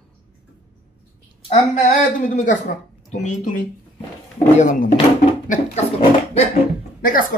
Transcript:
তুমি তুমি কাজ করো, তুমি তুমি দিয়ে দিলাম, নে কাজ করো, নে নে কাজ কর।